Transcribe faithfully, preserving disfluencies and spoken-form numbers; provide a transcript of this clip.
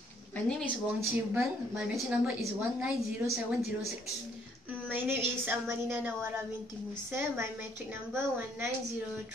My name is Wong Chi Ben. My metric number is one nine zero seven zero six. My name is Amalina Nawara binti Musa. My metric number one nine zero.